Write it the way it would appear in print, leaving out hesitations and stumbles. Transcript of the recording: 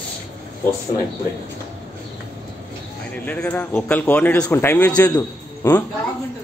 వస్తున్నా ఇప్పుడే. ఆయన వెళ్ళాడు కదా, ఒక్కరు కోఆర్డినేట్ చేసుకుని టైం వేస్ట్ చేయొద్దు.